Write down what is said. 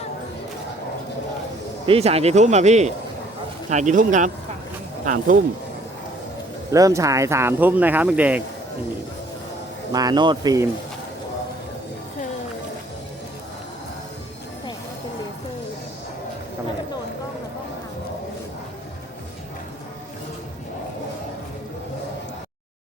พี่ฉายกี่ทุ่มอะพี่ ฉายกี่ทุ่มครับ3 ทุ่ม เริ่มฉาย3 ทุ่มนะครับเด็กๆนี่มาโนดฟิล์ม เธอแสงมันเป็นเลเซอร์ ทำไม ถ้ามันโดนกล้องแล้วกล้องพัง